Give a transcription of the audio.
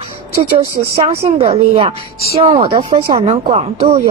这就是相信的力量。希望我的分享能广度有。